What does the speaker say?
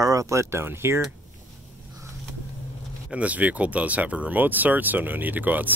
Power outlet down here. And this vehicle does have a remote start, so no need to go outside.